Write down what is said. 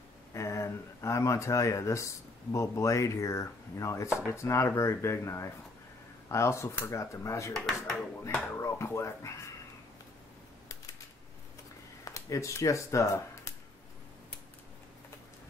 And I'm gonna tell you, this little blade here, you know, it's not a very big knife. I also forgot to measure this other one here real quick. It's just